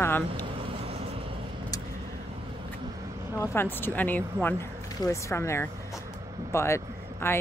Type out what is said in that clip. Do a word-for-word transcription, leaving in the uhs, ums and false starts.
Um, no offense to anyone who is from there, but I